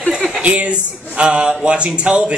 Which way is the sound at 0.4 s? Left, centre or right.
Right.